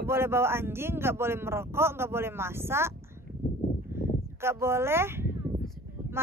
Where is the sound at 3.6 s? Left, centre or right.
Left.